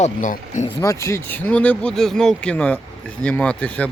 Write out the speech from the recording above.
Ладно, значить, ну не буде знов кіно зніматися.